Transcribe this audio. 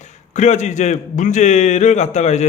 그래야지 이제 문제를 갖다가 이제.